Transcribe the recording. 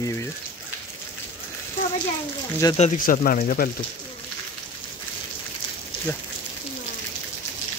हुई है। पापा जाएंगे। जा दादी के साथ नहाने जा पहले तो। जा।